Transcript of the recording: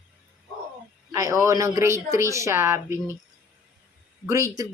Oo. Ay, oo, nung grade 3 siya, grade 3.